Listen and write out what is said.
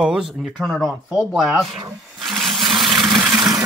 Hose, and you turn it on full blast.